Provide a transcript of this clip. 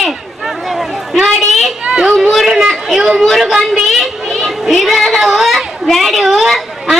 ನೋಡಿ, ಇವು ಮೂರು ಗೊಂಬಿ ಇದವು ಬ್ಯಾಡಿವು.